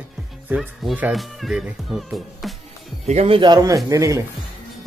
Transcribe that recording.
सिर्फ वो शायद दे दें वो तो। ठीक है, मैं जा रहा हूँ मैं लेने के लिए।